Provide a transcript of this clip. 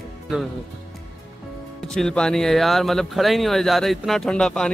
Chill पानी है यार, मतलब खड़ा ही नहीं हो जा रहा, इतना ठंडा पानी।